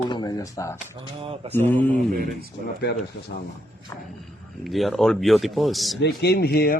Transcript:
Puno na niya sa taas. Ah, kasama mga parents. Mga parents kasama. They are all beautifuls. They came here.